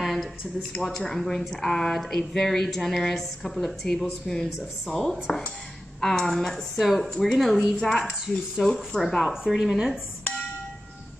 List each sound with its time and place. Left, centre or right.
0.0 s a sound: centre
0.7 s speech: centre
9.5 s a woman's voice: centre